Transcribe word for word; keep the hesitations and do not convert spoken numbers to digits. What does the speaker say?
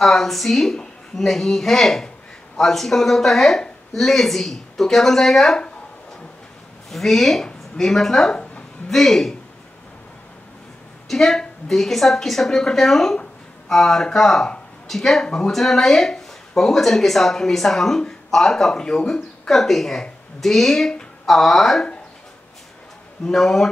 आलसी नहीं है। आलसी का मतलब होता है लेजी, तो क्या बन जाएगा? वे, वे मतलब दे, ठीक है। दे के साथ किसका प्रयोग करते हैं हम? आर का, ठीक है। बहुवचन है ना ये, बहुवचन के साथ हमेशा हम आर का प्रयोग करते हैं। They are not.